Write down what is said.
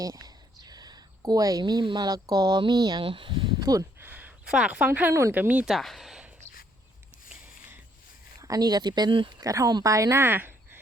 กล้วยมีมะละกอมีหยังพุ่น ฝากฟังทางนู้นก็มีจ้ะ อันนี้ก็สิเป็นกระท่อมปลายหน้า